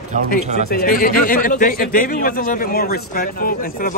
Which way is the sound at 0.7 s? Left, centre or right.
Left.